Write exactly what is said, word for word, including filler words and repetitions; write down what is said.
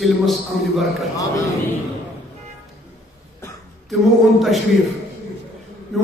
علمس عملہِ برکت۔ تِمو اوٚن تشریف۔